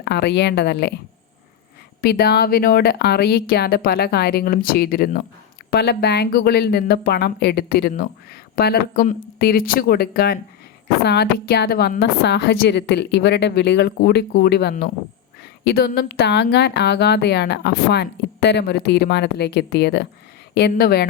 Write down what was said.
അറിയേണ്ടതല്ലേ? പിതാവിനോട് അറിയിക്കാതെ പല കാര്യങ്ങളും ചെയ്തിരുന്നു. പല ബാങ്കുകളിൽ നിന്ന് പണം എടുത്തിരുന്നു. പലർക്കും തിരിച്ചു കൊടുക്കാൻ സാധിക്കാതെ വന്ന സാഹചര്യത്തിൽ ഇവരുടെ വിളികൾ കൂടിക്കൂടി വന്നു. ഇതൊന്നും താങ്ങാൻ ആകാതെയാണ് അഫാൻ ഇത്തരമൊരു തീരുമാനത്തിലേക്ക് എത്തിയത് എന്ന് വേണം.